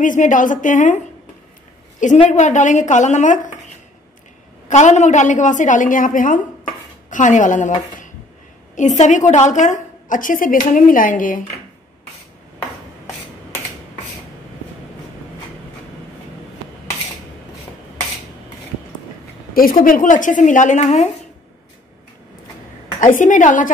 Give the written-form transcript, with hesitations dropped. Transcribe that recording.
भी इसमें डाल सकते हैं। इसमें एक बार डालेंगे काला नमक। काला नमक डालने के बाद से डालेंगे यहाँ पे हम खाने वाला नमक। इन सभी को डालकर अच्छे से बेसन में मिलाएंगे। तो इसको बिल्कुल अच्छे से मिला लेना है। ऐसे में डालना।